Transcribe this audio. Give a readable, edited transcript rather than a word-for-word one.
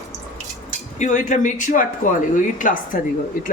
ఇగో ఇట్లా మిక్సీ పట్టుకోవాలి. ఇగో ఇట్లా వస్తుంది. ఇగో ఇట్లా.